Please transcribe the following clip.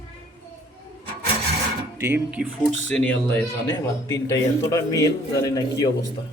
ডিম কি ফুটছে নি আল্লাহ জানে, বা তিনটাই এতটা মিল, জানি না কি অবস্থা।